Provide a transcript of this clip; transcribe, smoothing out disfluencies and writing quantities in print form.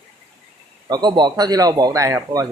เราก็บอกเท่าที่เราบอกได้ครับเพราะว่า